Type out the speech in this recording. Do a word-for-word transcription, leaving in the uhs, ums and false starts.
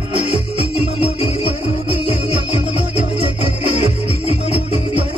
(no speech)